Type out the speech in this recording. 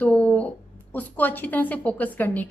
तो उसको अच्छी तरह से फोकस करने।